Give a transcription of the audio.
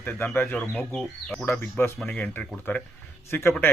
ಧನರಾಜ್ ಅವರ ಮಗು ಕೂಡ ಬಿಗ್ ಬಾಸ್ ಮನೆಗೆ ಎಂಟ್ರಿ ಕೊಡ್ತಾರೆ. ಸಿಕ್ಕಾಪಟ್ಟೆ.